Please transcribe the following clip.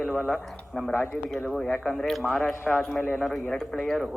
ಗೆಲುವಲ್ಲ, ನಮ್ಮ ರಾಜ್ಯದ ಗೆಲುವು. ಯಾಕಂದರೆ ಮಹಾರಾಷ್ಟ್ರ ಆದಮೇಲೆ ಏನಾದ್ರು ಎರಡು ಪ್ಲೇಯರ್.